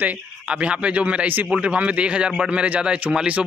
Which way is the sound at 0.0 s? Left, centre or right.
Right.